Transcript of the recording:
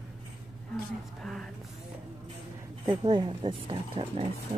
All these pots. They really have this stacked up nicely.